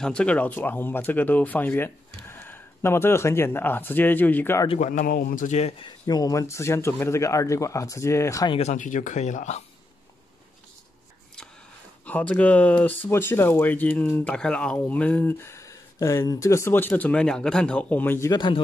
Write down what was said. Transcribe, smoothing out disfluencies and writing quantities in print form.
像这个绕组啊，我们把这个都放一边。那么这个很简单啊，直接就一个二极管。那么我们直接用我们之前准备的这个二极管啊，直接焊一个上去就可以了啊。好，这个示波器呢，我已经打开了啊。我们这个示波器呢准备两个探头，我们一个探头。